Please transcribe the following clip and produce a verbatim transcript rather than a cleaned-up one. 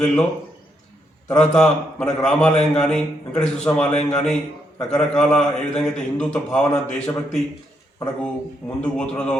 లో తర్వాత మనకు రామాలయం కానీ, వెంకటేశ్వర స్వామి ఆలయం కానీ, రకరకాల ఏ విధంగా అయితే హిందుత్వ భావన, దేశభక్తి మనకు ముందుకు పోతున్నదో.